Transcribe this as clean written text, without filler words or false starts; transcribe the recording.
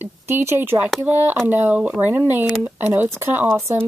DJ Dracula. I know, random name. I know it's kind of awesome.